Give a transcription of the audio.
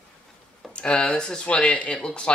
This is what it looks like.